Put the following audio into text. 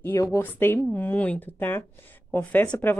E eu gostei muito, tá? Confesso pra